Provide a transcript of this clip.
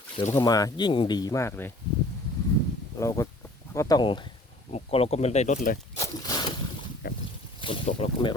เสริมเข้ามายิ่งดีมากเลย เราก็ต้อง เราก็ไม่ได้ลดเลย ครับฝนตกเราก็ไม่